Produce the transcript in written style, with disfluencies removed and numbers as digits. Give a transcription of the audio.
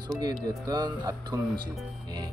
소개해드렸던 아톰즈. 예.